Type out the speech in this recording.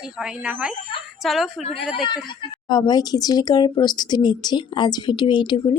কি হয় না হয়। চলো ফুল ভিডিওটা দেখতে থাকো। সবাই খিচুড়ি করার প্রস্তুতি নিচ্ছে। আজ ভিডিও এইটুকুনি।